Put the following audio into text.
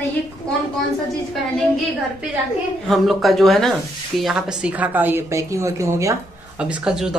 ये कौन कौन सा चीज पहनेंगे घर पे जाके। हम लोग का जो है ना कि यहाँ पे शिखा का ये पैकिंग वैकिंग हो गया। अब इसका जो।